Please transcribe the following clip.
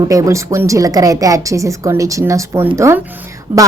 Table spoon జీలకర్ర అయితే add చేసేసుకోండి చిన్న స్పూన్తో.